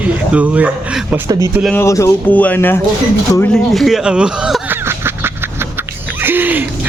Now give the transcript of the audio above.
Oo, kuya. Basta dito lang ako sa upuan na. Huli, kuya. Oh.